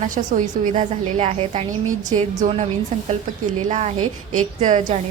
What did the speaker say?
अशा सोयीसुविधा झालेल्या आहेत आणि मी जो नवीन संकल्प केलेला आहे 1 जानेवारी.